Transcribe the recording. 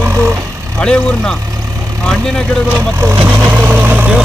ಒಂದು ಹಳೆ ಊರಿನ ಹಣ್ಣಿನ ಗಿಡಗಳು ಮತ್ತು ಹೂವಿನ ಗಿಡಗಳನ್ನು.